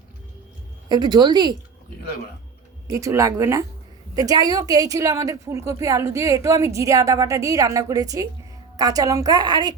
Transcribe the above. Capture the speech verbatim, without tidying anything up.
একটু ঝোল দিই? কিছু লাগবে না। কিছু লাগবে না। তো যাই হোক, এই ছিল আমাদের ফুলকপি আলু দিয়ে। এটাও আমি জিরে আদা বাটা দিয়েই রান্না করেছি, কাঁচা লঙ্কা আর।